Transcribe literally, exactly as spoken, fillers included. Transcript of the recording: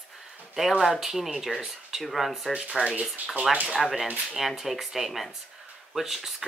They allowed teenagers to run search parties, collect evidence, and take statements, which